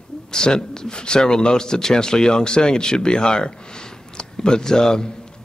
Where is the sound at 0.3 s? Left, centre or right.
Left.